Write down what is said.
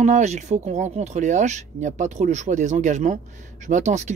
Âge, il faut qu'on rencontre les H, il n'y a pas trop le choix des engagements. Je m'attends à ce qu'il